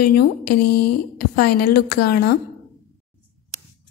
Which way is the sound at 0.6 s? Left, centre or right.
Left.